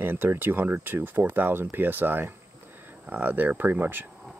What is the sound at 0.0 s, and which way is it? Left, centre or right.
Speech, right.